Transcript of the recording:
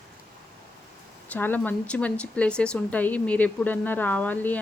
చాలా మంచి మంచి ప్లేసెస్ ఉంటాయి. మీరు ఎప్పుడన్నా రావాలి.